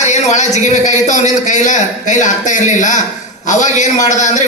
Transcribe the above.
ಏನು ಒಳ ಜಿಗಿಬೇಕಾಗಿತ್ತು, ಅವನಿಂದ ಕೈಲ ಆಗ್ತಾ ಇರಲಿಲ್ಲ. ಅವಾಗ ಏನ್ ಮಾಡ್ದ ಅಂದ್ರೆ.